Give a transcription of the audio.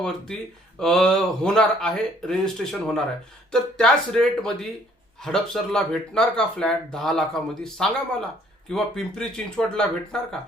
वरती होणार आहे, रजिस्ट्रेशन होणार आहे. तर त्याच रेटमध्ये हडपसरला भेटणार का फ्लॅट 10 लाखामध्ये, सांगा मला? किंवा पिंपरी चिंचवडला भेटणार का?